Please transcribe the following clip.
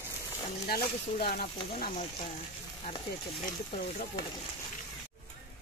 நம்ம இந்த அளவுக்கு சூடானால் போதும். நம்ம இப்போ அரைச்சி வச்ச ப்ரெட்டு பவுடரை போட்டுக்கலாம்.